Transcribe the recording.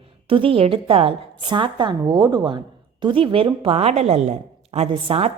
துதி எடுத்தால் சாத்தான் ஓடுவான். துதி வெறும் பாடல் அல்ல, அது.